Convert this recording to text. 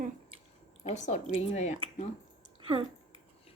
แล้วสดวิ่งเลยอ่ะเนาะ ค่ะ